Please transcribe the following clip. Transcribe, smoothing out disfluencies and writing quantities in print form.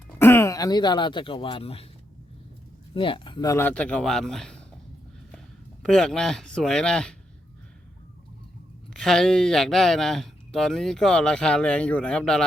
อันนี้ดาราจักรวาลนะ เนี่ย ดาราจักรวาลนะ เผือกนะ สวยนะ ใครอยากได้นะ ตอนนี้ก็ราคาแรงอยู่นะครับ ดารา